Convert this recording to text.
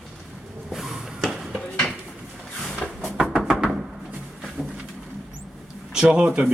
Чого тобі?